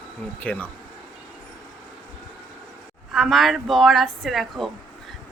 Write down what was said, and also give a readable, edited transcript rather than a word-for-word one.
খেয়ে নাও। আমার বর আসছে দেখো।